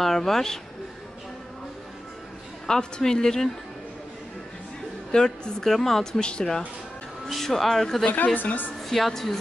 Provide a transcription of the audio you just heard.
Var. Aptamil'lerin 400 gram 60 lira. Şu arkadaki fiyat.